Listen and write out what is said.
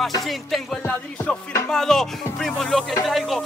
Machine, tengo el ladrillo firmado, primo es lo que traigo.